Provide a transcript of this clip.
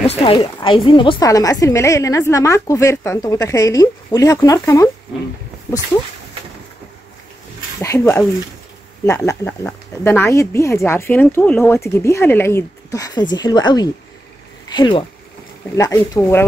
بصوا عايزين نبص على مقاس الملايه اللي نازله مع الكوفيرتا، انتوا متخيلين؟ وليها كنار كمان. بصوا ده حلو قوي. لا لا لا لا، ده أنا عيد بيها دي، عارفين انتوا اللي هو تجيبيها للعيد، تحفة دي، حلوة قوي، حلوة. لا انتوا.